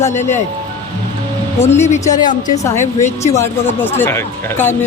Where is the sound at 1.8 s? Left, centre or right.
Left.